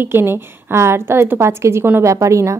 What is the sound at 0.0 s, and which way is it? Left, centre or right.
A woman's voice, right.